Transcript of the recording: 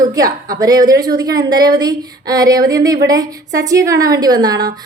നിൽക്കുക. അപ്പൊ രേവതിയോട് ചോദിക്കണം, എന്താ രേവതി, രേവതി എന്താ ഇവിടെ സച്ചിയെ കാണാൻ വേണ്ടി വന്നാണോ?